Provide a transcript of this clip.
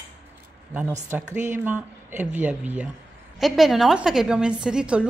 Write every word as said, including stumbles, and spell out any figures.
La nostra crema e via via. Ebbene, una volta che abbiamo inserito